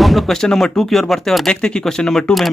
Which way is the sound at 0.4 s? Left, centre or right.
Centre.